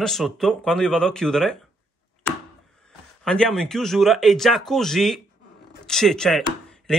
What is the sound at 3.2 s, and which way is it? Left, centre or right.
A man's voice, centre.